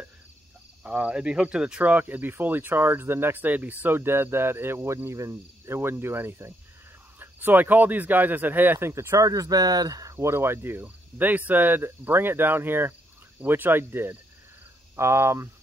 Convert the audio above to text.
It'd be hooked to the truck. It'd be fully charged. The next day it'd be so dead that it wouldn't do anything. So I called these guys. I said, hey, I think the charger's bad. What do I do? They said, bring it down here, which I did.